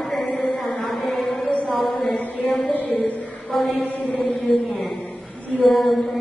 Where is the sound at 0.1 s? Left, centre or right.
Centre.